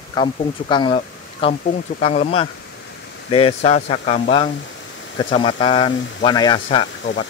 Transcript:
Kampung Cukang Lemah, Desa Sakambang, Kecamatan Wanayasa, Kabupaten.